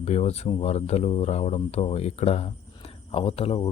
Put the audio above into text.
బీభత్సం వరదలు రావడంతో ఇక్కడ అవతల.